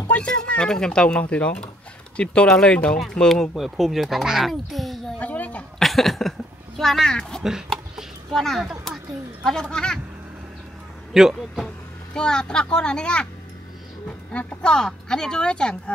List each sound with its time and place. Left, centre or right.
0.1 s speech: centre
5.2 s a sound: left
5.8 s a sound: centre
6.8 s speech: centre
11.1 s speech: centre
11.5 s speech: centre